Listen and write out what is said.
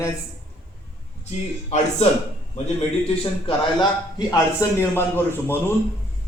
करण्याची अडचण, म्हणजे मेडिटेशन करायला ही अडचण निर्माण करू शकतो. म्हणून.